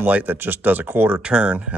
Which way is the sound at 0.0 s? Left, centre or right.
Centre.